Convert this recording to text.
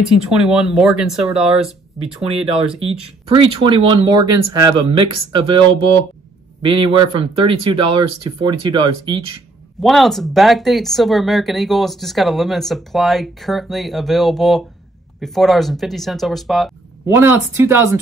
1921 Morgan silver dollars be $28 each. Pre-21 Morgans have a mix available, be anywhere from $32 to $42 each. 1 ounce backdate silver American Eagles, just got a limited supply currently available, be $4.50 over spot. 1 ounce 2000.